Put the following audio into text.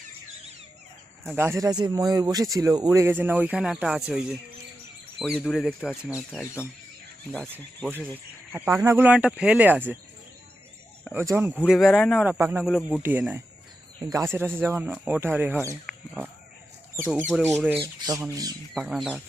আর গাছে টাছে ময়ূর বসেছিল, উড়ে গেছে না, ওইখানে একটা আছে, ওই যে দূরে দেখতে পাচ্ছেন হয়তো, একদম গাছে বসেছে। আর পাখনাগুলো অনেকটা ফেলে আছে, ও যখন ঘুরে বেড়ায় না ওরা পাখনাগুলো গুটিয়ে নেয়। গাছে টাছে যখন ওঠারে হয় বা কত উপরে ওড়ে তখন পাখনাটা।